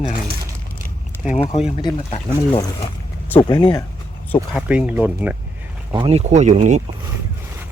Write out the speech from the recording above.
นาน แสดงว่าเขายังไม่ได้มาตัดแล้วมันหล่นเหรอสุกแล้วเนี่ย สุกคาปริงหล่นน่ะ อ๋อ นี่ขั้วอยู่ตรงนี้